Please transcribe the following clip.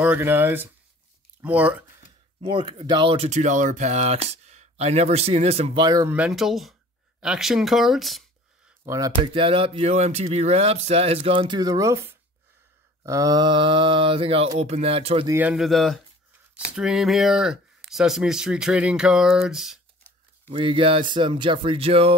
Organized. More $1 to $2 packs. I never seen this environmental action cards. Why not pick that up? Yo MTV Raps. That has gone through the roof. I think I'll open that toward the end of the stream here. Sesame Street trading cards. We got some Jeffrey Joe.